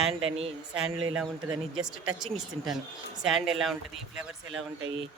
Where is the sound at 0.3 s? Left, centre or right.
Right.